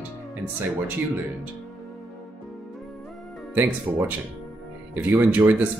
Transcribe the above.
And say what you learned. Thanks for watching. If you enjoyed this